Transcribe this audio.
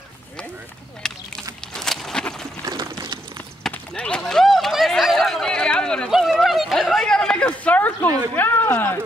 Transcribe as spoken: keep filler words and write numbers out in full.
That's why you gotta make a circle. God.